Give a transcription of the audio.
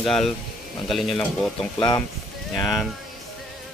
Tanggalin nyo lang po itong clamp. Yan.